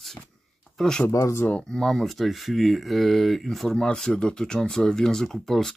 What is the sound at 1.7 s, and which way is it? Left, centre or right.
Speech, centre.